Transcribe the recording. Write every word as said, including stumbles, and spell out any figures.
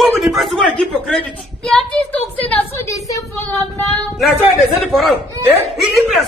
Who be the person wey give for credit? The artist talk say na so they say for am now. Na so they send for am. Eh? If na.